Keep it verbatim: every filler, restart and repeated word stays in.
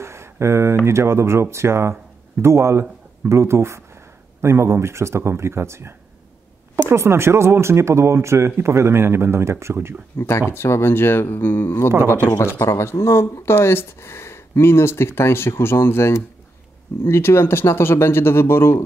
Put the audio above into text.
E, nie działa dobrze opcja dual Bluetooth, no i mogą być przez to komplikacje. Po prostu nam się rozłączy, nie podłączy i powiadomienia nie będą i tak przychodziły. Tak, i trzeba będzie mm, od nowa próbować Parować jeszcze raz. Parować. No to jest minus tych tańszych urządzeń. Liczyłem też na to, że będzie do wyboru.